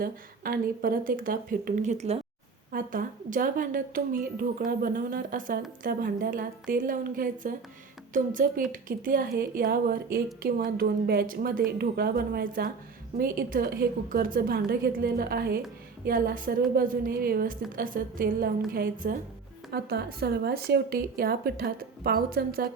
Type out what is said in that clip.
आणि परत एकदा फेटून घेतलं. आता ज्या भांड्यात तुम्ही ढोकळा बनवणार असाल त्या भांड्याला तेल लावून घ्यायचं. तुमचं पीठ किती आहे यावर 1 किंवा 2 बॅचमध्ये ढोकळा बनवायचा. मी इथं हे कुकरचं भांडं घेतलेलं आहे. याला सर्व बाजूने व्यवस्थित असं तेल लावून घ्यायचं. आता सर्वात शेवटी या पिठात पाव चमचा.